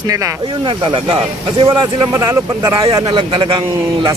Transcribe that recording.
Nila. Ayun na talaga. Kasi wala silang manalo, pandaraya na lang talagang last.